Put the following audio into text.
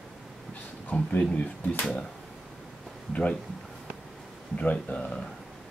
Complain with this dried.